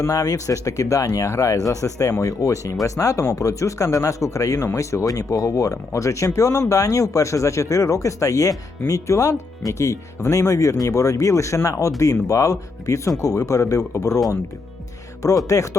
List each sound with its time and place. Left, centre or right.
0.0 s speech: left
15.4 s speech: left